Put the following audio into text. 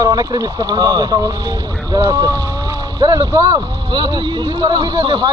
অনেক মিস করতেছে, বাবুল টাবুল যারা আছে। যারা লুকম তুই তোর ভিডিও দে।